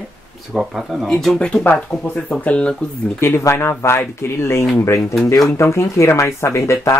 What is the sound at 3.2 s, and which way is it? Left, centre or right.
Speech, left.